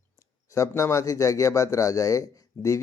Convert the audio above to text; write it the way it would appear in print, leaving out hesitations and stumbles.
સપનામાંથી જાગ્યા બાદ રાજાએ દિવ્ય